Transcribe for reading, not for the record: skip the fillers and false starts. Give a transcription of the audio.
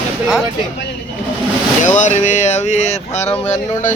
ఎవరివి అవి ఫారం అన్నీ ఉన్నాయి.